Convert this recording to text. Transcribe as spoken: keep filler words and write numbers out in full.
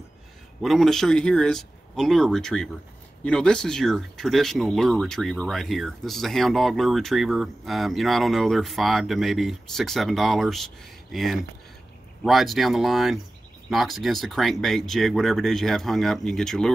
What I want to show you here is a lure retriever. You know, this is your traditional lure retriever right here. This is a hound dog lure retriever. Um, you know, I don't know, they're five to maybe six, seven dollars, and rides down the line, knocks against the crankbait, jig, whatever it is you have hung up, and you can get your lure.